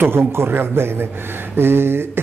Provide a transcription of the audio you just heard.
Concorre al bene. E